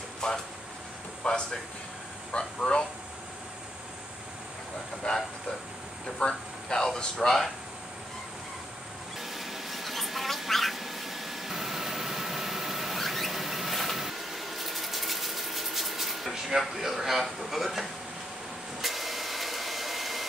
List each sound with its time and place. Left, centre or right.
0.2 s speech: centre
5.1 s speech: left
9.2 s a sound: centre
17.2 s speech: centre
18.8 s vacuum cleaner: centre